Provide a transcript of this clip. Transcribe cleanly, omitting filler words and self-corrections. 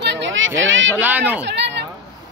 Venezolano.